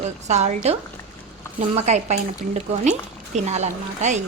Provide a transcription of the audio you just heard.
Salt, నిమ్మకాయ పైన పిండుకొని తినాలన్నమాట.